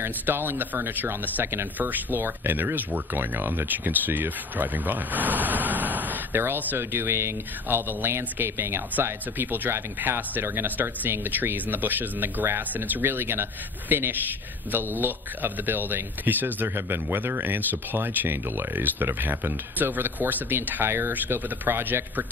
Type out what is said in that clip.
They're installing the furniture on the second and first floor. And there is work going on that you can see if driving by. They're also doing all the landscaping outside, so people driving past it are going to start seeing the trees and the bushes and the grass, and it's really going to finish the look of the building. He says there have been weather and supply chain delays that have happened over the course of the entire scope of the project.